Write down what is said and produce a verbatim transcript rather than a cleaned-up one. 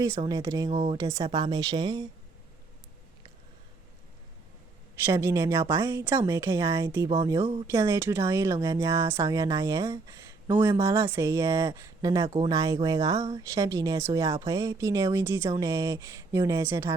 တွေ့ဆုံတဲ့သတင်းကိုတင်ဆက်ပါမယ်ရှင်။ရှမ်းပြည်နယ်မြောက်ပိုင်းကျောက်မဲခရိုင်သီပေါမြို့ပြန်လည်ထူထောင်ရေးလုပ်ငန်းများဆောင်ရွက်နိုင်ရန်နိုဝင်ဘာလဆယ်ရက်နနက်ကိုးနာရီခွဲကရှမ်းပြည်နယ်အစိုးရအဖွဲ့ပြည်နယ်ဝန်ကြီးချုပ်နဲ့မြို့နယ်စင်ဌာ